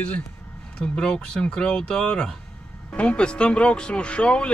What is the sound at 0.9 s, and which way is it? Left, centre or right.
Speech, centre.